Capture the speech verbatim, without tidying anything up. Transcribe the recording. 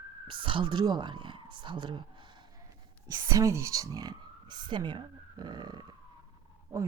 Saldırıyorlar yani. Saldırıyor. İstemediği için yani. İstemiyor. Ee, o